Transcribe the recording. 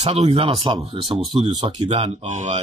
Sad ovih dana slabo, jer sam u studiju svaki dan.